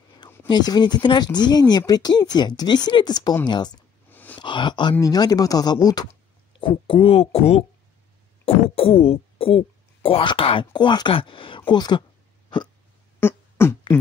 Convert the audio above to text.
У меня сегодня день рождения, прикиньте, 200 лет исполнилось. А меня, ребята, зовут Ку-ку-ку-ку-ку, кошка, кошка, кошка.